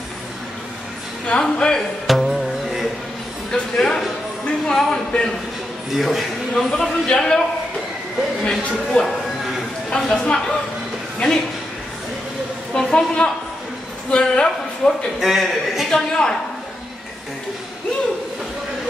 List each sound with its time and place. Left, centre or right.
1.4 s a man's voice: centre
2.0 s music: centre
3.5 s a man's voice: centre
5.9 s a man's voice: centre
6.5 s a man's voice: centre
8.5 s a man's voice: centre
12.9 s a woman's voice: left
15.1 s a man's voice: centre
15.9 s a man's voice: centre